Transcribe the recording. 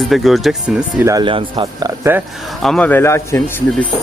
Siz de göreceksiniz ilerleyen saatlerde. Ama ve lakin şimdi biz